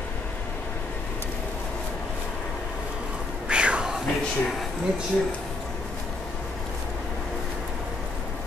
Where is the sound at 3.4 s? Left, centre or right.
Centre.